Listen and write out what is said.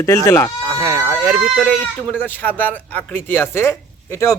তেলতেলা। হ্যাঁ, আর এর ভিতরে একটু মনে করেন সাদার আকৃতি আছে, এটাও।